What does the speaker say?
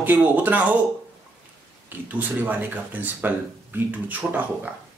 कि वो उतना हो कि दूसरे वाले का प्रिंसिपल B2 छोटा होगा।